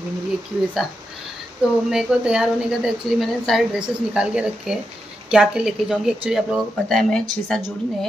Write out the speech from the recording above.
मेरी एक क्यों ऐसा, तो मेरे को तैयार होने का था। एक्चुअली मैंने सारे ड्रेसेस निकाल के रखे हैं, क्या क्या लेके जाऊँगी। एक्चुअली आप लोगों को पता है मैं 6-7 जोड़ी ने।